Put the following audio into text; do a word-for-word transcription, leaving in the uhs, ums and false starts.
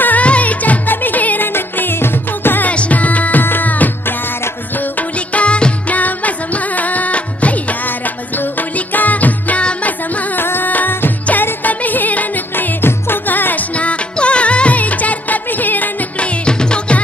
چرته مې هېره نه کړې خوږه اشنا. یاره په زړه ولیکه نامه زما، یاره په زړه ولیکه نامه زما، چرته مې هېره نه کړې خوږه اشنا، وای چرته مې هېره نه کړې خوږه.